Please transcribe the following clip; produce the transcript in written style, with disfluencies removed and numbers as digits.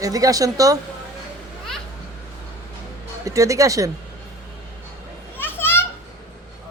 এদিকে আসেন তো, একটু এদিকে আসেন।